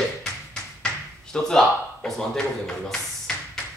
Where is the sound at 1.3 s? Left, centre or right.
Centre.